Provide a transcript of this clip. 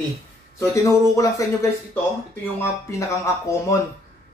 So tinuro ko lang sa inyo guys ito. Ito yung pinakang common.